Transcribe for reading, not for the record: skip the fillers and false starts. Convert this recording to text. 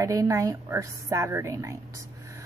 Friday night or Saturday night.